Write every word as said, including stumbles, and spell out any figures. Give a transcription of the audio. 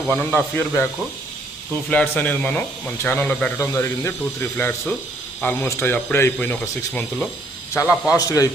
One and half year back two flats అనేది మనం మన ఛానల్లో పెట్టడం జరిగింది. Two three flats almost అవి అప్పుడే అయిపోయినాయి. ఒక సిక్స్ మంత్లో చాలా ఫాస్ట్గా అయిపోయింది.